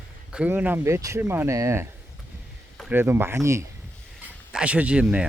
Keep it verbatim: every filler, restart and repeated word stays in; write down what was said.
근한 며칠 만에 그래도 많이 따셔지네요.